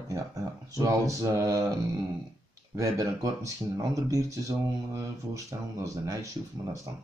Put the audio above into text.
Ja. Zoals wij binnenkort misschien een ander biertje zullen voorstellen, dat is de Nijshoef, maar dat is dan